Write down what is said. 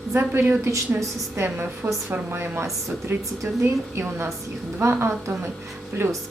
За періодичною системою фосфор має масу 31, і у нас їх два атоми, плюс.